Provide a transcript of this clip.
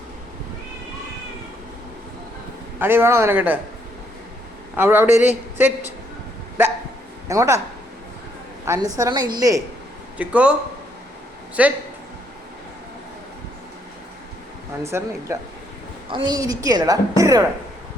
അടി വേണോ നിനക്കിട്ട്? അവിടെ അവിടെ ഇരി. സെറ്റ്. എങ്ങോട്ടാ? അനുസരണ ഇല്ലേ ചിക്കു? സെറ്റ്. അനുസരണ ഇല്ല. നീ ഇരിക്കുകയല്ലടാ, ഇരി അവിടെ.